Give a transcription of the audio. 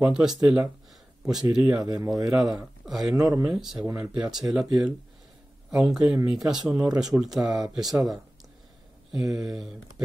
Cuanto a estela, pues iría de moderada a enorme, según el pH de la piel, aunque en mi caso no resulta pesada.